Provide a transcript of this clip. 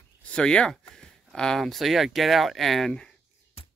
So yeah, get out and